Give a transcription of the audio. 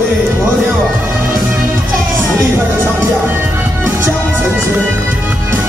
有好听无？实力派的唱将江承轩。